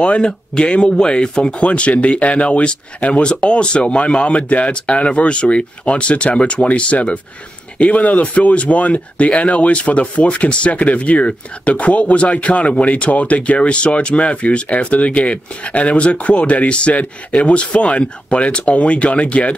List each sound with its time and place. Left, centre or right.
0.0 s speech: left
1.7 s speech: left